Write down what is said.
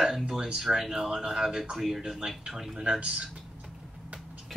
Invoice right now and I'll have it cleared in like 20 minutes.